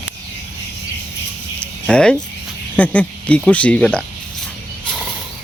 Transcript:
হ্যাঁ, কি খুশি বেটা।